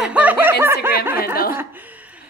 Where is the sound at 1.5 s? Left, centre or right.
Centre.